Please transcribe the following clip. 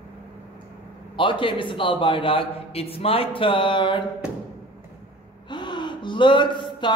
Okay, Mrs. Albayrak, it's my turn. Look, Star.